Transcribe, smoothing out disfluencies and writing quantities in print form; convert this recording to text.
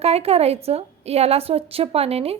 काय करायचं, याला स्वच्छ पाण्याने.